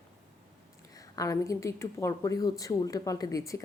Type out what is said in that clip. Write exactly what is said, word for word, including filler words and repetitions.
আর আমি কিন্তু একটু পরপরই হচ্ছে উল্টে পাল্টে দিচ্ছি।